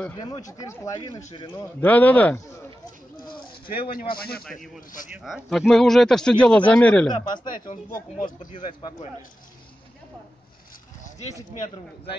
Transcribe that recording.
В длину, 4,5 в ширину. Да. Все его не воткнуть. А? Так мы уже это все дело замерили. Да, поставить, он сбоку может подъезжать спокойно. 10 метров.